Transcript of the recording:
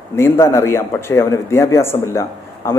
നീന്താൻ അറിയാം, പക്ഷേ അവന് വിദ്യാഭ്യാസമില്ല. അവൻ.